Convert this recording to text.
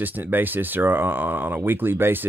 Basis or on a weekly basis.